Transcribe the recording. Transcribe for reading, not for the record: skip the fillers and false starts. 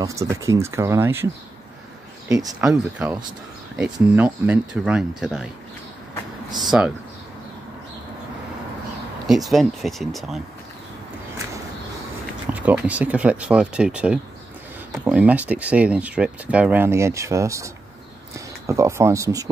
After the King's coronation, it's overcast. It's not meant to rain today. So, it's vent fitting time. I've got my Sikaflex 522. I've got my mastic ceiling strip to go around the edge first. I've got to find some